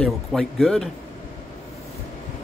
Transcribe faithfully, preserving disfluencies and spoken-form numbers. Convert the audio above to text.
They were quite good.